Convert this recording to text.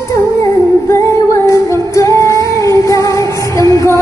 都愿被温柔对待。阳光。